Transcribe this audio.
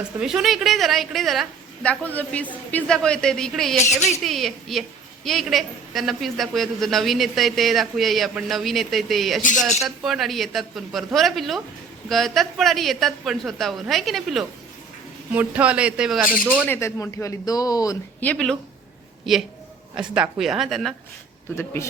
मस्त. मी सोनू, इकडे जरा, इकडे जरा दाखव तुझं पीस. पीस दाखव. येतं येते, इकडे ये. हे बघ, इथे ये, ये ये इकडे. त्यांना पीस दाखवूया तुझं. नवीन येतंय ते दाखवूया. ये आपण नवीन येतंय ते. अशी गळतात पण आणि येतात पण परत. हो ना पिल्लू? गळतात पण आणि येतात पण स्वतःहून, आहे की नाही पिल्लू? मोठंवालं येतंय बघा आता. दोन येत आहेत मोठीवाली दोन. ये पिल्लू, ये. असं दाखवूया हा त्यांना तुझं पीस.